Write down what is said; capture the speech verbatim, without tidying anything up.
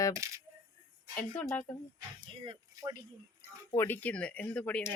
എന്തുണ്ടാക്കുന്നു? പൊടിക്കുന്നു. എന്ത് പൊടിയെന്ന്?